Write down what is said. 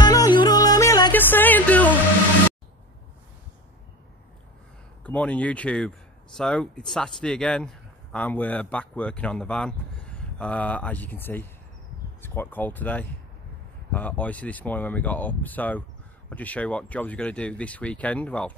I know you don't love me like you say you do. Good morning, YouTube. So it's Saturday again and we're back working on the van. As you can see, it's quite cold today. Icy this morning when we got up. So I'll just show you what jobs we're going to do this weekend. Well,